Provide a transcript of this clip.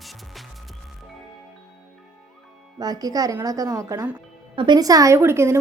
ബാക്കി കാര്യങ്ങളൊക്കെ നോക്കണം. അപ്പോൾ ഇനി ചായ കുടിക്കുന്നതിന്